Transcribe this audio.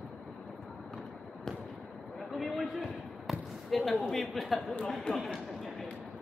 Takumi won't shoot. Eh, Takumi pula.